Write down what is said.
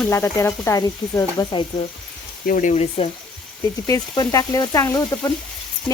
म्हणलं आता त्याला कुठं आणि खिसत बसायचं एवढे एवढेसं. त्याची पेस्ट पण टाकल्यावर चांगलं होतं पण.